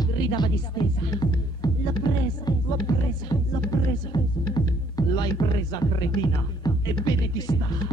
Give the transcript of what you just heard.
Gridava distesa. L'ho presa, l'ho presa, l'ho presa. L'hai presa, cretina, e bene ti sta.